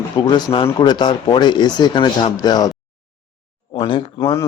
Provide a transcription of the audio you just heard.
পুকুরে স্নান করে তারপরে এসে এখানে ঝাঁপ দেওয়া হবে। অনেক মানুষ।